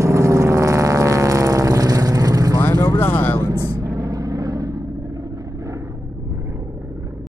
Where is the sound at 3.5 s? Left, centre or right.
Right.